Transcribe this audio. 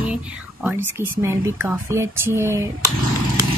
और इसकी स्मेल भी काफ़ी अच्छी है।